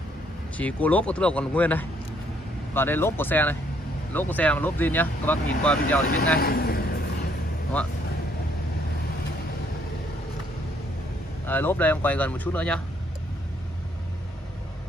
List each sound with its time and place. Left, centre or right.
0.6 s speech: centre
6.4 s a man's voice: left
11.4 s speech: centre